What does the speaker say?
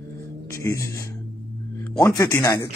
Jesus. 159.